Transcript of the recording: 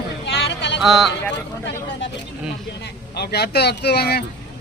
Okay, அடுத்து அடுத்து வாங்க.